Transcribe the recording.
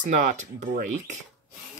Not break.